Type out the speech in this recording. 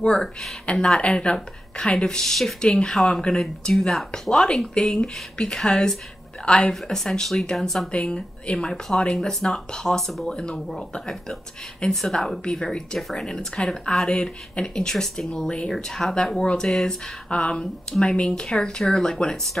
Work, and that ended up kind of shifting how I'm gonna do that plotting thing, because I've essentially done something in my plotting that's not possible in the world that I've built. And so that would be very different. And it's kind of added an interesting layer to how that world is. My main character, like when it starts,